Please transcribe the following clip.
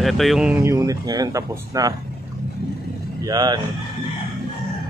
Ito yung unit ngayon, tapos na. Yan.